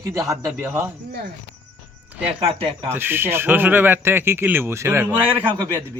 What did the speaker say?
কি দিয়ে হাত দা বিয়ে হয়? না। টাকা টাকা। শ্বশুরের ব্যাট থেকে কি কি লিবো সেটা মনে করে খামখা বিয়ে দিবি।